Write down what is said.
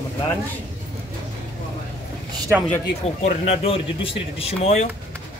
Mondlane. Estamos aqui com o coordenador do distrito de Chimoio.